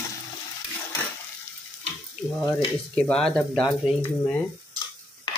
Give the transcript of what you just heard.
और इसके बाद अब डाल रही हूँ मैं।